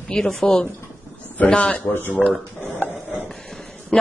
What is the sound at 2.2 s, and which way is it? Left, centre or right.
Speech, centre.